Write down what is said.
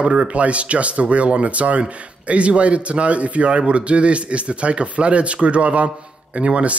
Able to replace just the wheel on its own. Easy way to know if you're able to do this is to take a flathead screwdriver and you want to